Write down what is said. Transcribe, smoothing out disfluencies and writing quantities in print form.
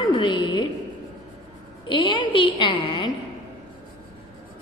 100 AND and.